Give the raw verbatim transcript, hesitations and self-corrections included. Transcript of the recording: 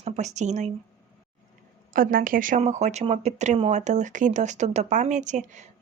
Постійною. Однак якщо ми хочемо підтримувати легкий доступ до пам'яті,